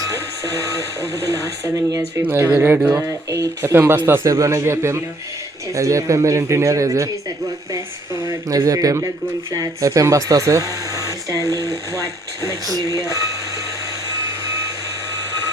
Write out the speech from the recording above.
So over the last 7 years, we've এই যে done radio, over eight FM বাজতাছে, এই যে FM, এই যে এফএম এর এন্টিনার, এই যে FM বাজতাছে। Understanding what material.